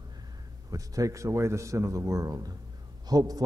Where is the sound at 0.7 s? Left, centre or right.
Right.